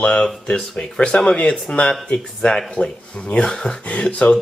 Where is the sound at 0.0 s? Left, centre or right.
Left.